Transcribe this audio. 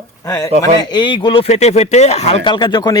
হ্যাঁ, মানে এইগুলো ফেটে ফেটে হালকা হালকা যখন।